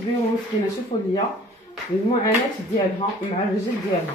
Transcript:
مسكينه، شوفوا ليا المعاناة ديالها مع الرجل ديالها.